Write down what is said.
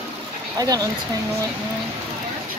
I don't untangle it now.